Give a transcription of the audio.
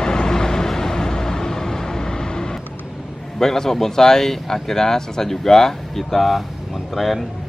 Baiklah sobat bonsai, akhirnya selesai juga kita mentren.